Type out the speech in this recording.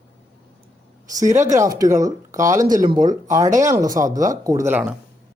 സിര ഗ്രാഫ്റ്റുകൾ കാലം ചെല്ലുമ്പോൾ അടയാനുള്ള സാധ്യത കൂടുതലാണ്.